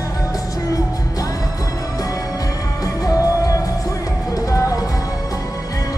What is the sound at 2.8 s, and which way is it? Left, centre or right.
Music, left.